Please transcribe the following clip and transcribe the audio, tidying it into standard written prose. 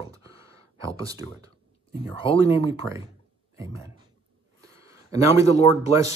Help us do it. In your holy name we pray. Amen. And now may the Lord bless